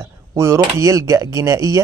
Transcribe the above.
ويروح يلجأ جنائيا.